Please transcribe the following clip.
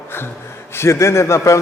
Jedyny, напевно,